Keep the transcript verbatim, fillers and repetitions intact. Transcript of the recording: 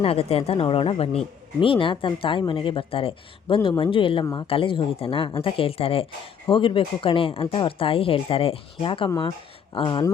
ಏನಾಗುತ್ತೆ ಅಂತ ನೋಡೋಣ ಬನ್ನಿ. ಮೀನಾ ತಮ್ಮ ತಾಯಿ ಮನೆಗೆ ಬರ್ತಾರೆ. ಬಂದು ಮಂಜು ಎಲ್ಲಮ್ಮ ಕಾಲೇಜಿಗೆ ಹೋಗಿದ್ದಾನಾ ಅಂತ ಕೇಳ್ತಾರೆ. ಹೋಗಿರಬೇಕು ಕಣೆ ಅಂತ ಅವ್ರ ತಾಯಿ ಹೇಳ್ತಾರೆ. ಯಾಕಮ್ಮ?